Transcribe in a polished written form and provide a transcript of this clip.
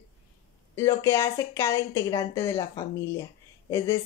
Lo que hace cada integrante de la familia. Es decir,